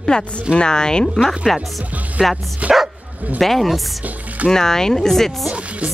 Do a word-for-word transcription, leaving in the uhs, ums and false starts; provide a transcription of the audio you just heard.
Platz. Nein, mach Platz. Platz. Benz. Nein, Sitz.